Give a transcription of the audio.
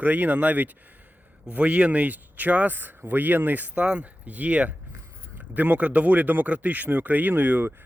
Україна навіть в воєнний час, воєнний стан є доволі демократичною країною.